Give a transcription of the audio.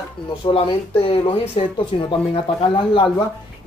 No solamente los insectos, sino también atacan las larvas.